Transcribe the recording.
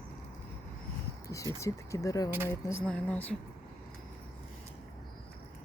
Якісь оці такі дерева, навіть не знаю назву.